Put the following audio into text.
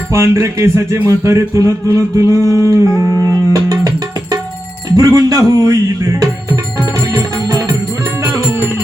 पांढऱ्या केसाचे म्हातारे, तुला तुला तुला बुरगुंडा होईल. अय्यो, तुला बुरगुंडा होईल.